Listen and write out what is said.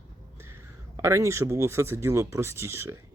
А раніше було все це діло простіше.